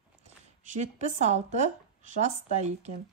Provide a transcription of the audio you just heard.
76 жаста екен.